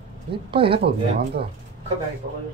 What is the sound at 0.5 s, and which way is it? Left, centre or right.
Speech, right.